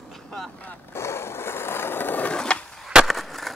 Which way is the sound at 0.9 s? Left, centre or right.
Left.